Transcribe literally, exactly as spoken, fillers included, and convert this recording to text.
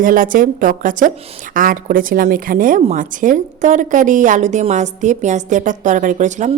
ঝাল আছে, টক আছে। আর করেছিলাম এখানে মাছের তরকারি, আলু দিয়ে মাছ দিয়ে পেঁয়াজ দিয়ে একটা তরকারি করেছিলাম।